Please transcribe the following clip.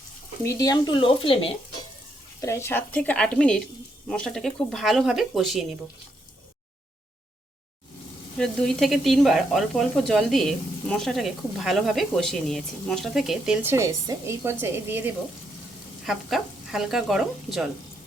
Medium to low ফ্লেমে প্রায় 7 থেকে 8 মিনিট মশলাটাকে খুব ভালোভাবে কষিয়ে নেব। 2 থেকে 3 বার অল্প অল্প জল দিয়ে মশলাটাকে খুব ভালোভাবে কষিয়ে নিয়েছি। মশলা থেকে তেল ছেড়ে এসছে। এই পর্যায়ে দিয়ে দেব হাফ কাপ হালকা গরম জল।